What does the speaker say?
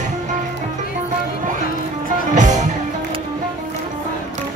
(no speech)